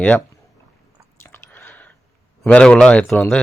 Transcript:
விரவெல்லாம் எடுத்துகிட்டு வந்து.